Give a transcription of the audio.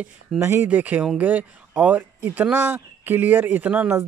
नहीं देखे होंगे। और इतना क्लियर, इतना।